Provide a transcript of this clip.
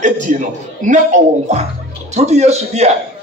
Die no, na ɔwɔ nkwa. Nti wogye Yesu di a.